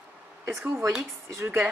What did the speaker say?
Est-ce que vous voyez que je galère?